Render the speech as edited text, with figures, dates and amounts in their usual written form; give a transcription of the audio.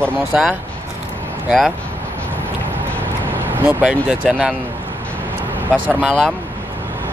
Formosa ya, nyobain jajanan pasar malam.